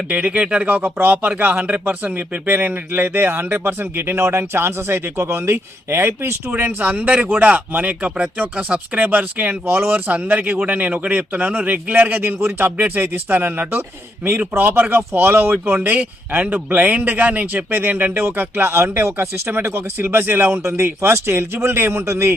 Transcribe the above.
Dedicated గా ఒక proper గా 100% మీరు ప్రిపేర్ అయినట్లయితే 100% గెటిన్ అవ్వడానికి ఛాన్సెస్ అయితే ఎక్కువగా ఉంది. ఏఐపి స్టూడెంట్స్ అందరి కూడా, మన యొక్క ప్రతి ఒక్క సబ్స్క్రైబర్స్ కి అండ్ ఫాలోవర్స్ అందరికీ కూడా నేను ఒకటి చెప్తున్నాను, రెగ్యులర్ గా దీని గురించి అప్డేట్స్ అయితే ఇస్తానన్నట్టు మీరు ప్రాపర్ గా ఫాలో అయిపోండి. అండ్ బ్లైండ్ గా నేను చెప్పేది ఏంటంటే, అంటే ఒక సిస్టమేటిక్ ఒక సిలబస్ ఎలా ఉంటుంది, ఫస్ట్ ఎలిజిబిలిటీ ఏముంటుంది.